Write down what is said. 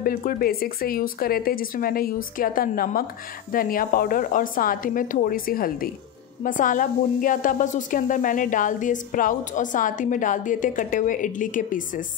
बिल्कुल बेसिक से यूज़ करे थे, जिसमें मैंने यूज़ किया था नमक, धनिया पाउडर और साथ ही में थोड़ी सी हल्दी। मसाला भुन गया था, बस उसके अंदर मैंने डाल दिए स्प्राउट्स और साथ ही में डाल दिए थे कटे हुए इडली के पीसेस।